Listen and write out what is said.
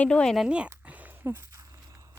ด้วยนะเนี่ย